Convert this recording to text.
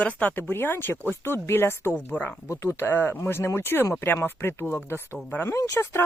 Виростати бур'янчик ось тут біля стовбура, бо тут ми ж не мульчуємо прямо в притулок до стовбура. Ну нічого страшного.